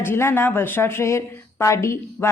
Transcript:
જિલ્લાના વલસાડ શહેર, પારડી,